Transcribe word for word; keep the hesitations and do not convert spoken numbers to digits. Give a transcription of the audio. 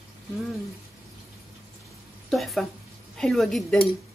مم. تحفة، حلوة جدا.